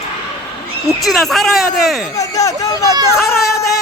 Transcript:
욱진아, 살아야 돼. 좀만 더, 좀만 더. 살아야 돼.